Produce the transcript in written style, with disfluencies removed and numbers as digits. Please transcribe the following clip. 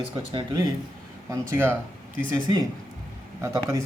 తీసుకొచ్చినటివి మంచిగా తీసేసి ఆ తొక్క తీసి.